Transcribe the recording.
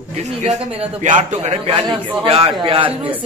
मीरा का मेरा तो प्यार तो करे, प्यार नहीं किया, प्यार प्यार।